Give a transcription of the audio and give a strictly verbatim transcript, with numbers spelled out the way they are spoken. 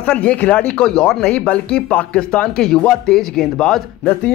असल ये खिलाड़ी कोई और नहीं बल्कि पाकिस्तान के युवा तेज गेंदबाज नसीम।